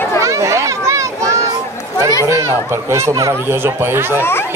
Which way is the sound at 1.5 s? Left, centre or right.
Right.